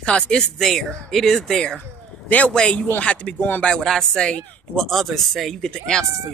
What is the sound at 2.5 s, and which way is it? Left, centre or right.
Speech, centre.